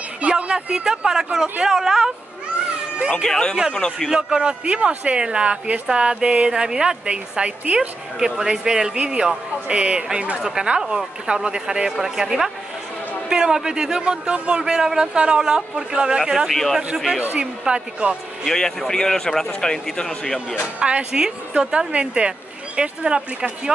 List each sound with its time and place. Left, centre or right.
0.2 s a man's voice: right
3.3 s speech: centre
4.1 s speech: centre
8.2 s a man's voice: centre
14.6 s a man's voice: centre
16.4 s speech: centre
16.7 s a man's voice: centre
17.4 s speech: centre
18.5 s speech: centre
20.6 s speech: right